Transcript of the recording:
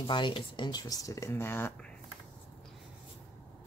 Anybody is interested in that.